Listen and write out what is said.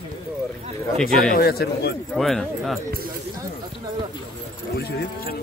¿Qué querés? Voy a hacer un gol. Bueno, ah.